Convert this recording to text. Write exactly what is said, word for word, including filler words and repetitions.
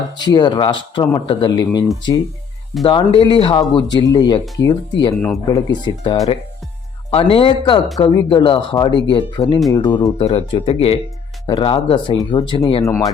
ರಾಜ್ಯ, ರಾಷ್ಟ್ರಮಟ್ಟದಲ್ಲಿ ಮಿಂಚಿ ದಾಂಡೇಲಿ ಹಾಗೂ ಜಿಲ್ಲೆಯ ಕೀರ್ತಿಯನ್ನು ಬೆಳಗಿಸಿದ್ದಾರೆ. ಅನೇಕ ಕವಿಗಳ ಹಾಡಿಗೆ ಧ್ವನಿ ನೀಡಿರುವುದರ ಜೊತೆಗೆ ರಾಗ ಸಂಯೋಜನೆಯನ್ನು ಮಾಡಿ.